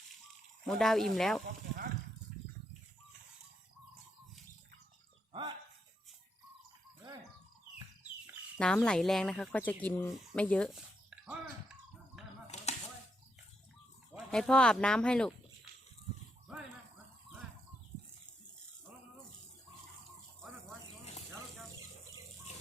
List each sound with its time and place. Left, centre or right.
0.7 s speech: centre
1.5 s speech: right
8.5 s speech: centre
12.2 s a sound: centre
12.5 s chopping: left
14.3 s speech: centre